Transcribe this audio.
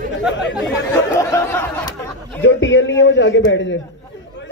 जो टीएल नहीं है वो जाके बैठ जाए।